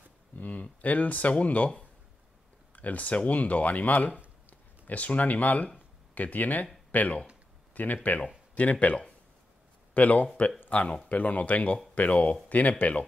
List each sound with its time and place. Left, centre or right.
0.4 s speech: left